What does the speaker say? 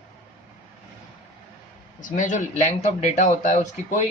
इसमें जो length of data होता है उसकी कोई